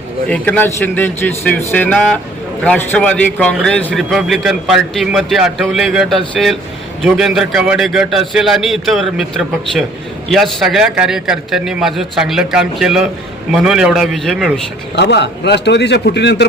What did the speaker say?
Eknath शिंदेची Shiv Sena, Rashtrawadi Congress, Republican party, मग ते आठवले गट असेल, जोगेंद्र कवाडे गट असेल आणि इतर मित्रपक्ष, या सगळ्या कार्यकर्त्यांनी माझं चांगलं काम केलं म्हणून एवढा विजय मिळू शकला. आबा, राष्ट्रवादीच्या फुटीनंतर.